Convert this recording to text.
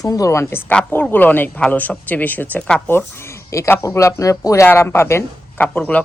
সুন্দর one piece, কাপড়গুলো অনেক ভালো, সবচেয়ে বেশি হচ্ছে কাপড়। এই কাপড়গুলো আপনারা পরে আরাম পাবেন, কাপড়গুলো।